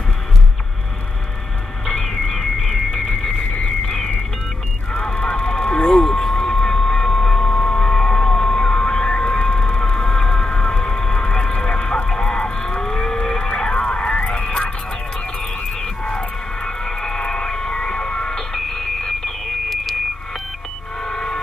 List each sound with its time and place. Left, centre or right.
2.0 s a sound: centre
3.8 s music: centre
4.9 s vehicle: left
6.0 s a sound: centre; by 14.3 s left
14.3 s music: centre
16.0 s vehicle: left; by 20.0 s centre
21.0 s vehicle: centre